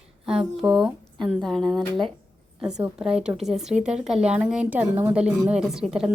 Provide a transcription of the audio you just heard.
അപ്പോൾ എന്താണ്, നല്ല സൂപ്പറായിട്ട് ഒട്ടിച്ചത്. ശ്രീധർ കല്യാണം കഴിഞ്ഞിട്ട് അന്ന് മുതൽ ഇന്ന് വരെ ശ്രീധരൻ.